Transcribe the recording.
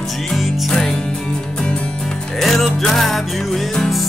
G train. It'll drive you insane.